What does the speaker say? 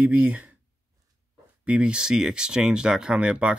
bbcexchange.com. They have box